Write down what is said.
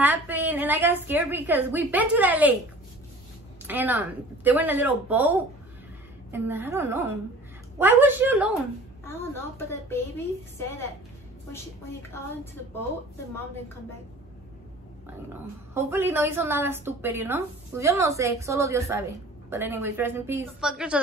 Happened, and I got scared because we've been to that lake, and they were in a little boat, and I don't know why was she alone. I don't know, but the baby said that when he got into the boat, the mom didn't come back. I know. Hopefully no hizo nada stupid, you know? Pues yo no sé, solo Dios sabe. But anyways, rest in peace. Fuckers.